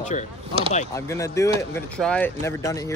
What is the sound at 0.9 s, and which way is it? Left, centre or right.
Speech, centre.